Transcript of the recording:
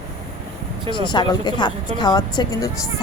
সে ছাগলকে খাওয়াচ্ছে, কিন্তু।